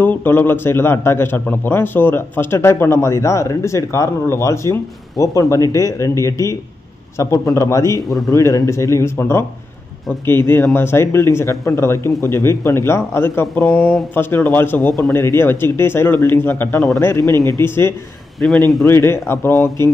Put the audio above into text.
12 o'clock சைடில் தான் அட்டாக்கை start பண்ண போகிறோம். ஸோ ஒரு ஃபஸ்ட் அட்டாக் பண்ண மாதிரி தான் ரெண்டு சைடு கார்னர் உள்ள வால்ஸையும் ஓப்பன் பண்ணிவிட்டு ரெண்டு எட்டி சப்போர்ட் பண்ணுற மாதிரி ஒரு ட்ரூயிடை ரெண்டு சைட்லையும் யூஸ் பண்ணுறோம். ஓகே, இது நம்ம சைட் பில்டிங்ஸை கட் பண்ணுற வரைக்கும் கொஞ்சம் வெயிட் பண்ணிக்கலாம். அதுக்கப்புறம் ஃபஸ்ட் லெவலோட வால்ஸை ஓப்பன் பண்ணி ரெடியாக வச்சுக்கிட்டு சைடோட பில்டிங்ஸ்லாம் கட் ஆன உடனே ரிமைனிங் எட்டிஸு, ரிமைனிங் ட்ரூயிடு, அப்புறம் கிங்.